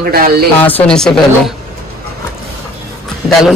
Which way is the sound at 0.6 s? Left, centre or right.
Centre.